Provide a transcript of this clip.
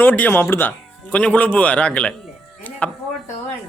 நோட்டியம் அப்படிதான் கொஞ்சம் குழப்புவார் ஆக்கல. எனக்கு போட்டோ வேணும்.